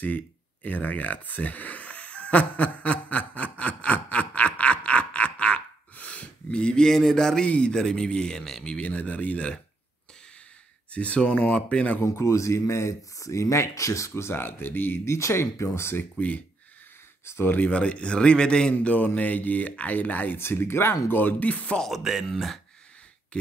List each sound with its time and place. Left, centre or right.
0.7 s a man's voice: left; by 8.7 s centre
8.7 s a man's voice: left
10.9 s a man's voice: left
12.0 s speech: left
14.3 s speech: left
15.0 s speech: left
16.0 s speech: left
17.2 s speech: left
17.6 s a man's voice: left
18.8 s speech: left
20.3 s speech: left
21.1 s speech: left
21.5 s a man's voice: left
22.0 s speech: centre